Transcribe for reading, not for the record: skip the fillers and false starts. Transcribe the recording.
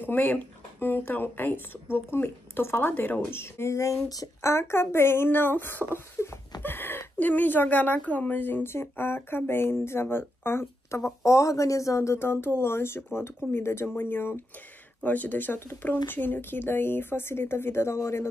Comer? Então, é isso. Vou comer. Tô faladeira hoje. Gente, acabei, não, de me jogar na cama, gente. Acabei. Tava organizando tanto o lanche quanto comida de amanhã. Gosto de deixar tudo prontinho aqui, daí facilita a vida da Lorena.